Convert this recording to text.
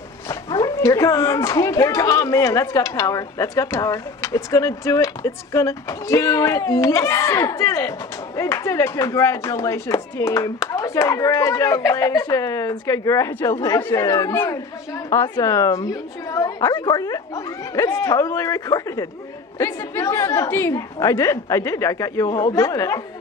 Here it comes. Here it comes. Oh man, that's got power. That's got power. It's gonna do it. It's gonna do it. Yes, it did it. It did it. Congratulations, team. Congratulations. Congratulations. Awesome. I recorded it. It's totally recorded. Take the picture of the team. I did. I did. I got you all doing it.